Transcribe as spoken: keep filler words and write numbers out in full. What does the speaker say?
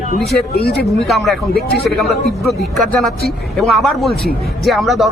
পুলিশের এই যে ভূমিকা আমরা এখন দেখছি, সেটাকে আমরা তীব্র ধিক্কার জানাচ্ছি এবং আবার বলছি যে আমরা।